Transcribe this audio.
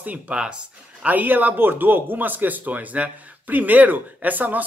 Em paz. Aí ela abordou algumas questões, né? Primeiro, essa nossa